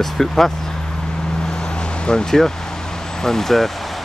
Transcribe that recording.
This footpath round here, and